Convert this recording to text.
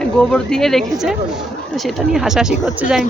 গোবর দিয়ে রেখেছে, তো সেটা নিয়ে হাসাহাসি করছে যে আমি।